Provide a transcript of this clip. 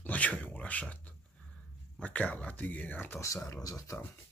Nagyon jól esett. Meg kellett, igényelte a szervezetem.